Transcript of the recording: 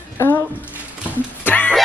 Oh.